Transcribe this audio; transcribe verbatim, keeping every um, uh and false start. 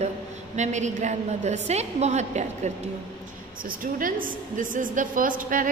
मैं मेरी grand mother से बहुत प्यार करती हूँ। So students, this is the first paragraph.